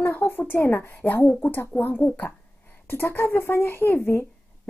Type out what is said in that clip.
Hofu tena ya huu ukuta kuanguka. Tutakavyofanya hivi.